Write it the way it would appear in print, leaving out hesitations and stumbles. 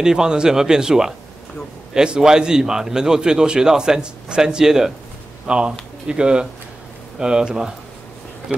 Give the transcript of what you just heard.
立方程式有没有变数啊？有。 x、y、z 嘛，你们如果最多学到三阶的啊，一个什么？就